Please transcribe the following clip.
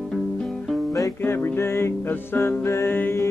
Make every day a Sunday.